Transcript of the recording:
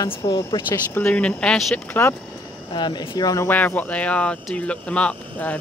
Stands for British Balloon and Airship Club. If you're unaware of what they are, do look them up.